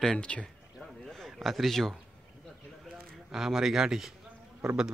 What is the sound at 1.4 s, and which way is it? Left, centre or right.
Speech, centre.